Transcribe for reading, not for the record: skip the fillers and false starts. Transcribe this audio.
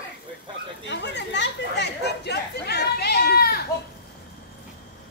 Wait, I wanna laugh if that thing jumps in your face.